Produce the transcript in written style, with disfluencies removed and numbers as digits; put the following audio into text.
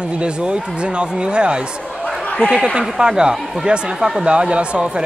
De 18, 19 mil reais. Por que que eu tenho que pagar? Porque assim, a faculdade ela só oferece